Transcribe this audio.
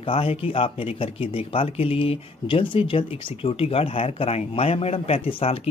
कहा है कि आप मेरे घर की देखभाल के लिए जल्द से जल्द एक security guard higher कराएं। माया मैडम 35 साल की।